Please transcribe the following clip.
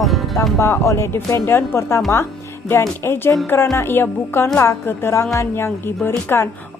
Tambah oleh defendant pertama dan ejen kerana ia bukanlah keterangan yang diberikan.